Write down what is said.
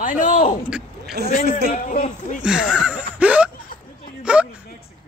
I know! Ben's sweet corn. Good thing you're moving to Mexico.